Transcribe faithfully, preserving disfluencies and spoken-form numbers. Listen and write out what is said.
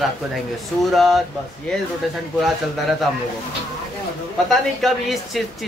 रात को जाएंगे सूरत। बस ये रोटेशन पूरा चलता रहता हम लोगों का। पता नहीं कब इस चीज।